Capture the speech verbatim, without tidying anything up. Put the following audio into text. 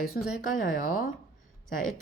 순서 헷갈려요. 자, 일단.